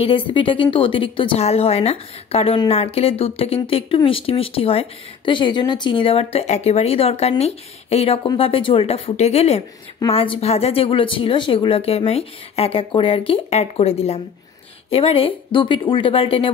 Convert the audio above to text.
এই রেসিপিটা কিন্তু অতিরিক্ত ঝাল হয় না, কারণ নারকেলের দুধটা কিন্তু একটু মিষ্টি মিষ্টি হয়, তো সেই জন্য চিনি দেওয়ার তো একেবারেই দরকার নেই। এই রকমভাবে ঝোলটা ফুটে গেলে মাছ ভাজা যেগুলো ছিল সেগুলোকে আমি এক এক করে আর কি অ্যাড করে দিলাম। এবারে দু পিঠ উল্টে পাল্টে নেব।